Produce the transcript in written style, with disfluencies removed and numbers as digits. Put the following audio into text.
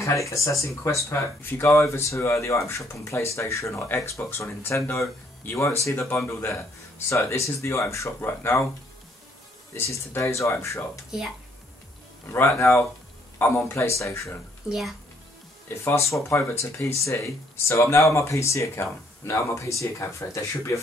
Caddick Assassin Quest Pack. If you go over to the item shop on PlayStation or Xbox or Nintendo, you won't see the bundle there. So this is the item shop right now. This is today's item shop. Yeah. And right now, I'm on PlayStation. Yeah. If I swap over to PC, so I'm now on my PC account. Now on my PC account, Fred. There should be a